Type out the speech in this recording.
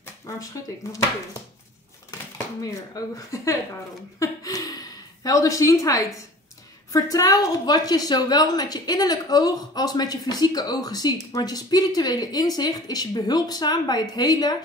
Waarom schud ik? Nog een keer. Nog meer. Oh, daarom. Helderziendheid. Vertrouwen op wat je zowel met je innerlijk oog als met je fysieke ogen ziet. Want je spirituele inzicht is je behulpzaam bij het helen.